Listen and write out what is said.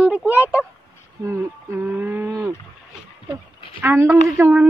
Rambutnya itu. Anteng sih cuman.